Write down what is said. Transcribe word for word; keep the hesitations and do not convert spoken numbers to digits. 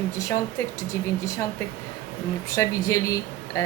osiemdziesiątych czy dziewięćdziesiątych przewidzieli.